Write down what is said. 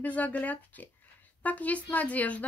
Без оглядки. Так есть надежда.